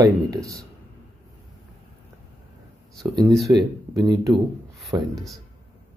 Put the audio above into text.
5 meters. So in this way we need to find this.